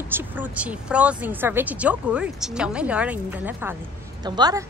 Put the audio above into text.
Tutti Frutti Frozen, sorvete de iogurte, que é o melhor ainda, né, Fábio? Então bora?